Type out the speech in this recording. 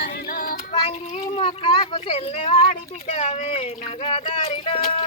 వంగి మొక్కకు చెల్లెవాడి బిడ్డవే నగదారిలో.